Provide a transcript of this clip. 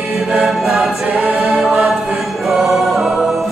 Dla dzieła Twych rąk.